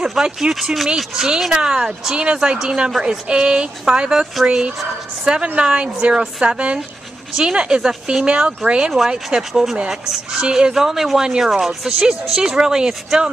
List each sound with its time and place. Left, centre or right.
0.2 s a woman's voice: centre
9.5 s speech: centre